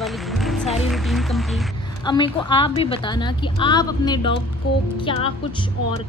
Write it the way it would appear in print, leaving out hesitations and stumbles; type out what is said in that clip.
वाली सारी routine complete. अब मेरे को आप भी बताना कि आप अपने डॉग को क्या कुछ और।